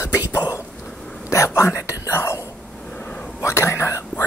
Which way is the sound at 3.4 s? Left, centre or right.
Left.